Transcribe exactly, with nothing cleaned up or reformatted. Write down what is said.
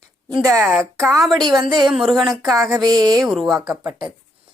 இந்த காவடி வந்து முருகனுக்காகவே உருவாக்கப்பட்டது.